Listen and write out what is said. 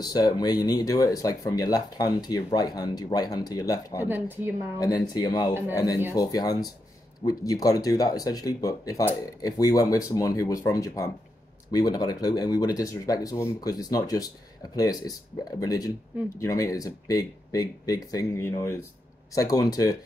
A certain way you need to do it. It's like from your left hand to your right hand, your right hand to your left hand, and then to your mouth, and then to your mouth, and then both your hands. You've got to do that essentially. But if we went with someone who was from Japan, we wouldn't have had a clue, and we would have disrespected someone because it's not just a place; it's a religion. Do you know what I mean? It's a big, big, big thing. You know, it's like going to.